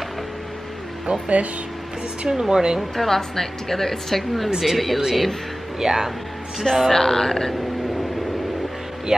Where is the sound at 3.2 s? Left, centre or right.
Centre.